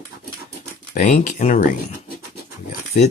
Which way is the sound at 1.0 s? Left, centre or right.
Left.